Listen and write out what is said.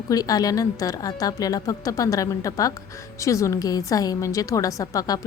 उकळी आल्यानंतर आता आपल्याला फक्त 15 मिनटं पाक शिजवून घ्यायचा आहे, म्हणजे थोडासा पाक आपला.